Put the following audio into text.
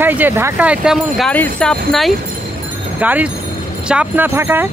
যে ঢাকায় তেমন গাড়ির চাপ নাই, গাড়ির চাপ না থাকায়।